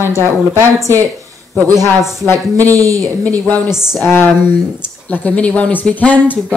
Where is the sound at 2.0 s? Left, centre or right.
Centre.